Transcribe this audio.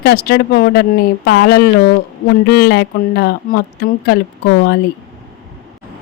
Custard పౌడర్ని పాలల్లో ఉండలు లేకుండా మొత్తం కలుపుకోవాలి.